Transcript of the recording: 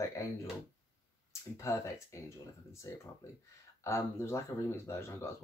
Angel, Imperfect Angel, if I can say it properly. There's like a remix version I got as well.